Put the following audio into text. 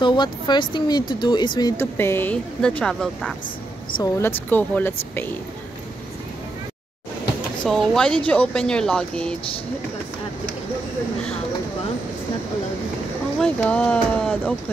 So what first thing we need to do is we need to pay the travel tax. So let's go home, let's pay. So why did you open your luggage? Because I have to pay my power bank. It's not allowed. Oh my god, okay.